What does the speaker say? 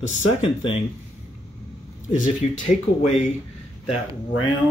The second thing is if you take away that round